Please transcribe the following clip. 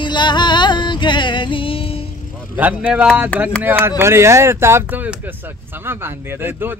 लाग्यो नि। धन्यवाद धन्यवाद, बढ़िया है। तो आप तो इसका समा बांध दिया था दो।